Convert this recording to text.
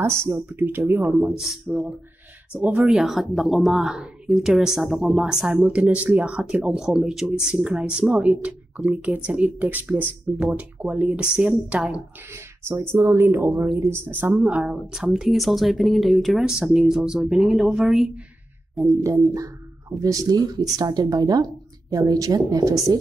Your pituitary hormones role. So ovary a khat bang oma, uterus a bang oma, simultaneously a khat thil om khom ei chu, it synchronize mo, it communicates and it takes place in both equally at the same time. So it's not only in the ovary, it is something is also happening in the uterus, something is also happening in the ovary, and then obviously it started by the LH and FSH.